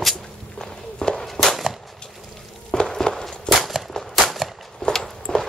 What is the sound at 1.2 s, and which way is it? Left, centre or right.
Walk, centre.